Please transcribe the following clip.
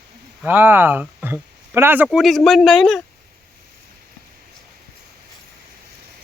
हा, पण असं कोणीच म्हण नाही ना.